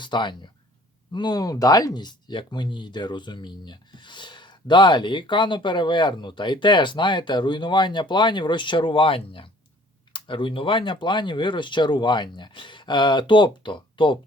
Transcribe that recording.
Останню. Ну, дальність, як мені йде розуміння. Далі, і Кано перевернута. І теж, знаєте, руйнування планів, розчарування. Руйнування планів і розчарування. Тобто,